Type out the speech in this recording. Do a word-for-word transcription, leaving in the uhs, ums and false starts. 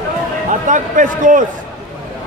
Atac pescoço.